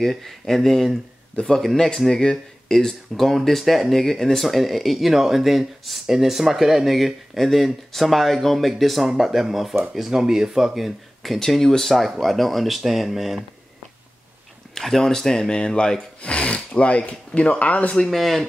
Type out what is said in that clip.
And then the fucking next nigga is gonna diss that nigga, and then you know, and then somebody kill that nigga, and then somebody gonna make this song about that motherfucker. It's gonna be a fucking continuous cycle. I don't understand, man. I don't understand, man. Like, you know, honestly, man,